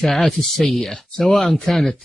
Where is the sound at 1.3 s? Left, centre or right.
Centre.